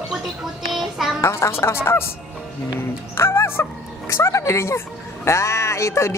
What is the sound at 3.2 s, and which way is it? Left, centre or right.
Chicken, left.